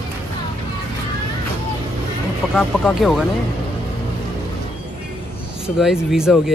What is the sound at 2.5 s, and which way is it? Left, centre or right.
Speech, centre.